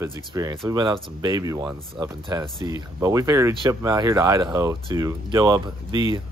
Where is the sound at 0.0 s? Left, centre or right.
Centre.